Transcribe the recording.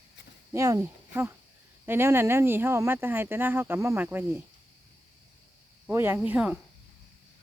แนวนี่เฮา ในแนวนั้นแนวนี้เฮาเอามาแต่ไฮแต่หน้าเฮากับมาหมักไว้นี่ โอ้ยอย่างพี่น้อง